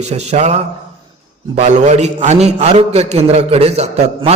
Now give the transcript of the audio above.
शाळा, बालवाडी आणि आरोग्य केंद्राकडे जातात.